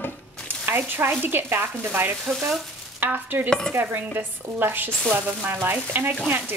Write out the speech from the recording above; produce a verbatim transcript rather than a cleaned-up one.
I tried to get back into Vita Coco after discovering this luscious love of my life, and I can't do